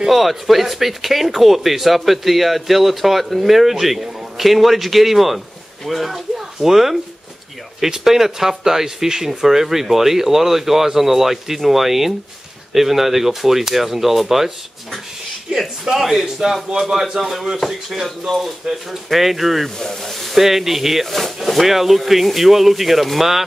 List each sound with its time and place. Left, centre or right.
0.1 s speech: centre
8.0 s speech: centre
16.0 s speech: centre
18.6 s speech: right
19.1 s speech: centre
21.1 s speech: centre